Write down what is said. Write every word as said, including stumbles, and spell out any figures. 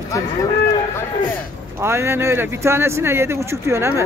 Aynen öyle. Bir tanesine yedi buçuk diyorsun değil mi?